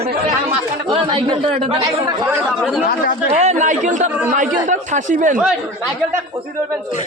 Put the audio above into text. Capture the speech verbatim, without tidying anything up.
নাইকেলটা নাইকেলটা ঠাসিবেন। নারকেলটা খসি ধরবেন।